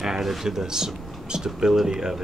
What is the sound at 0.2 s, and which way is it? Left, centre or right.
Speech, centre.